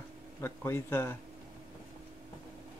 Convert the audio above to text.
La coisa.